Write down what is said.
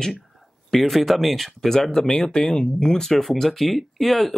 Perfeitamente. Apesar de também eu tenho muitos perfumes aqui e